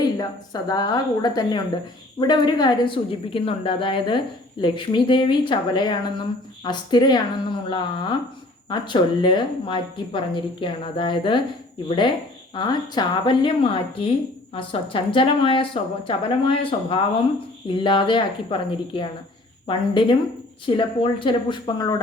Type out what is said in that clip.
ഇല്ല, സദാ കൂടെ തന്നെയുണ്ട്. ഇവിടെ ഒരു കാര്യം സൂചിപ്പിക്കുന്നുണ്ട്. അതായത് ലക്ഷ്മി ദേവി ചപലയാണെന്നും അസ്ഥിരയാണെന്നുമുള്ള ആ ചൊല്ല് മാറ്റി പറഞ്ഞിരിക്കുകയാണ്. അതായത് ഇവിടെ ആ ചാപല്യം മാറ്റി ആ ചഞ്ചലമായ ചപലമായ സ്വഭാവം ഇല്ലാതെയാക്കി പറഞ്ഞിരിക്കുകയാണ്. വണ്ടിനും ചിലപ്പോൾ ചില പുഷ്പങ്ങളോട്